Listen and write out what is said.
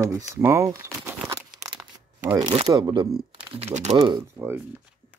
These smalls. Like, what's up with the buds? Like,